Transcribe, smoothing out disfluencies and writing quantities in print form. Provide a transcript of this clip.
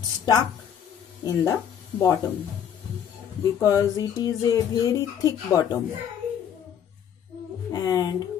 Stuck in the bottom because it is a very thick bottom. And